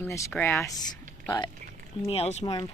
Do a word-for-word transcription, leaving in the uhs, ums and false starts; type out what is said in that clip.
This grass, but meal's more important.